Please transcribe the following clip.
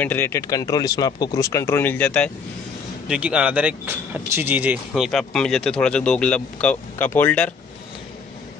Rated control, इसमें आपको cruise control मिल जाता है, जो कि अनदर एक अच्छी चीज़ है। यहीं पर आपको मिल जाता है थोड़ा सा दो ग्लब का कप होल्डर।